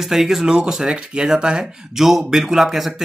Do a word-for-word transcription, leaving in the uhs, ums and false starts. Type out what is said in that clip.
इस तरीके से लोगों को सेलेक्ट किया जाता है जो बिल्कुल आप कह सकते हैं।